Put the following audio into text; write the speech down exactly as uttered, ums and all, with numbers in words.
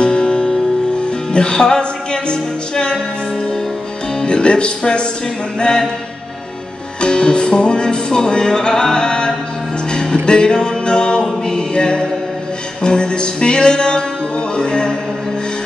Your heart's against my chest, your lips pressed to my neck, and I'm falling for your eyes, but they don't know me yet. And with this feeling I forget.